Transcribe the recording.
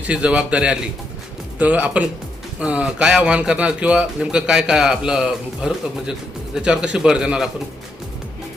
जबाबदारी आली तर आपण काय आव्हान करणार किंवा नेमकं काय काय आपलं भर, म्हणजे त्याच्यावर कशी भर देणार आपण?